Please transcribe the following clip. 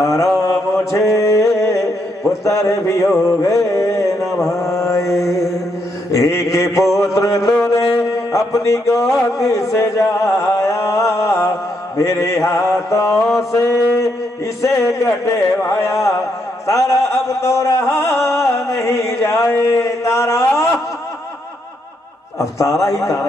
तारा मुझे पुत्र वियोग न भाए। एक पुत्र तूने अपनी गोद से जाया, मेरे हाथों से इसे कटवाया। तारा अब तो रहा नहीं जाए, तारा अब तारा ही तारा।